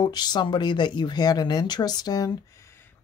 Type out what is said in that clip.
Somebody that you've had an interest in.